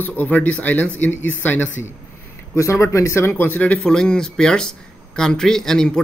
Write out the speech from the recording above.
Over these islands in East China Sea. Question number 27, consider the following pairs, country and important.